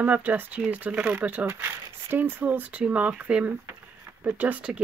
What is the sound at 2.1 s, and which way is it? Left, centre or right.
Speech, right.